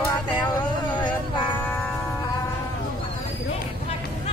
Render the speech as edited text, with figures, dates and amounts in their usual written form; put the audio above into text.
Teo ơi.